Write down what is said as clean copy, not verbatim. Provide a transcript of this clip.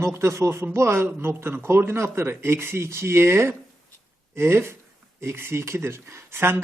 Noktası olsun. Bu noktanın koordinatları eksi 2y f eksi 2'dir. Sen